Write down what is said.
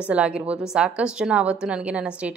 ಆಗಿರ್ಬೋದು, ಸಾಕಷ್ಟು ಜನ ಅವತ್ತು ನನಗೆ ನನ್ನ ಸ್ಟೇಟಸ್.